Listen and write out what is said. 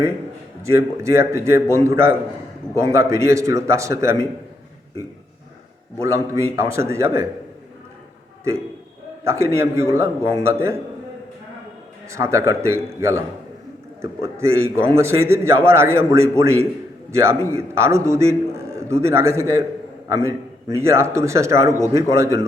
যে বন্ধুটা গঙ্গা পেরিয়ে এসেছিলো, তার সাথে আমি বললাম, তুমি আমার সাথে যাবে? তো তাকে নিয়ে আমি কী করলাম, গঙ্গাতে সাঁতার কাটতে গেলাম। তো এই গঙ্গা সেই দিন যাওয়ার আগে আমি বলি যে আমি আরও দুদিন আগে থেকে আমি নিজের আত্মবিশ্বাসটা আরও গভীর করার জন্য।